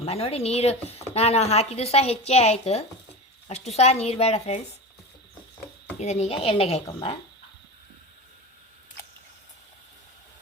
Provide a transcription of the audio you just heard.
ನೋಡಿ, ನೀರು ನಾನು ಹಾಕಿದ್ದು ಸಹ ಹೆಚ್ಚೇ ಆಯಿತು. ಅಷ್ಟು ಸಹ ನೀರು ಬೇಡ ಫ್ರೆಂಡ್ಸ್. ಇದನ್ನೀಗ ಎಣ್ಣೆಗೆ ಹಾಕೊಂಬ.